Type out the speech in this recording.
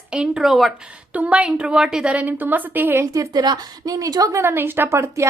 Introvert, ತುಂಬಾ introvert ಇದ್ದಾರೆ. ನೀವು ತುಂಬಾ ಸತಿ ಹೇಳ್ತಿರ್ತೀರಾ, ನೀನ್ ನಿಜವಾಗ್ಲೂ ನನ್ನ ಇಷ್ಟಪಡ್ತೀಯಾ?